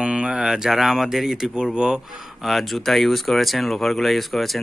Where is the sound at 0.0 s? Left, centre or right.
Centre.